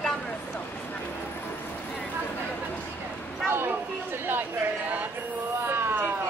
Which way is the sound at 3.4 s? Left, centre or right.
Right.